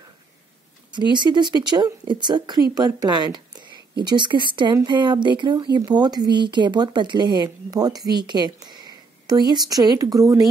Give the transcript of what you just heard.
Do you see this picture? It's a creeper plant. ये जो इसके स्टेम है आप देख रहे हो, ये बहुत वीक है, बहुत पतले हैं, बहुत वीक है, तो ये स्ट्रेट ग्रो नहीं।